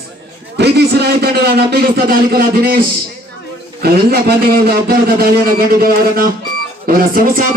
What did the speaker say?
ಪ್ರೀತಿ ಸುರಾಯಿ ತಂಡದ ನಂಬಿಗಸ್ತ ದಾಳಿಕರ ದಿನೇಶ್. ಕಳೆದ ಪಂದ್ಯಗಳಲ್ಲಿ ಅಬ್ಬರದ ದಾಳಿಯನ್ನು ಕಂಡಿದ್ದೇವೆ ಅವರನ್ನ. ಅವರ ಸೊಗಸಾದ.